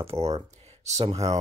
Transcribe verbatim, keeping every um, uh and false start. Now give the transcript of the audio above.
Or somehow.